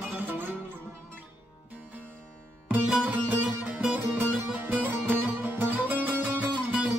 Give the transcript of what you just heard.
(no speech)